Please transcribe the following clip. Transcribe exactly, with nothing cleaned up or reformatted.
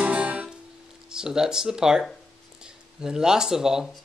So that's the part. And then last of all,